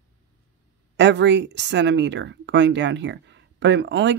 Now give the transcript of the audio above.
every centimeter going down here. But I'm only